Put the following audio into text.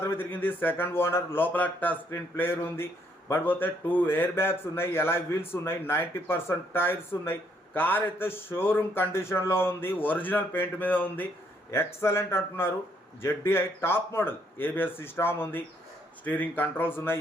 తిరిగింది, second owner. లోపల touch screen player ఉంది. బట్ పోతే two air bags ఉన్నాయి, అలాయ్ వీల్స్ ఉన్నాయి, 90% టైర్స్ ఉన్నాయి. కార్ అయితే షోరూమ్ కండిషన్లో ఉంది, ఒరిజినల్ పెయింట్ మీద ఉంది, ఎక్సలెంట్ అంటున్నారు. ZDI top model, ABS system ఉంది, స్టీరింగ్ కంట్రోల్స్ ఉన్నాయి.